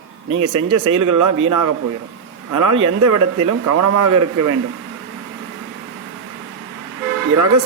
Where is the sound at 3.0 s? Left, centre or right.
Right.